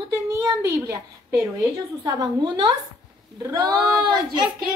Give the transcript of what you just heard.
No tenían Biblia, pero ellos usaban unos rollos.